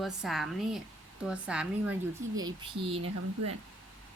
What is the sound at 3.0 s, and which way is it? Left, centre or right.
Speech, right.